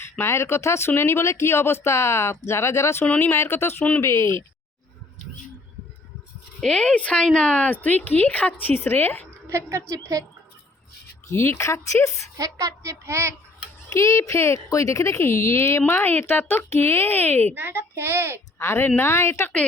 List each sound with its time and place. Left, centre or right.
0.0 s speech: left
6.6 s a woman's voice: centre; by 9.2 s left
9.5 s a woman's voice: right
9.9 s speech: right
11.3 s speech: left
12.4 s a child's voice: right
13.9 s speech: left
15.9 s speech: left
17.5 s a woman's voice: right
18.6 s speech: left